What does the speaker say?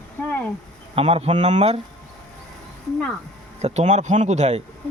হ্যাঁ। আমার phone number? না। তা তোমার ফোন কোথায়?